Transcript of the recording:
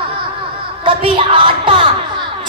कभी आटा।